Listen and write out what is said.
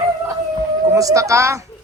Kumusta ka?